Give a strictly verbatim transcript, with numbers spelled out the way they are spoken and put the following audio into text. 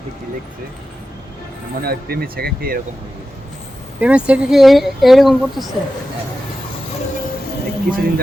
কি লিখছে, মনে হয় প্রেমে ছেঁকা খেয়ে এরকম হয়ে গেছে। প্রেমের থেকে কি এ- এরকম করতেছে? কিছুদিন।